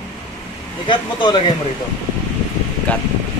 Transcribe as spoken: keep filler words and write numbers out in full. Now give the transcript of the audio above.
I-cut mo to, lagay mo rito. Cut.